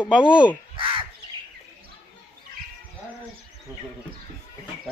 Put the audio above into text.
बाबू।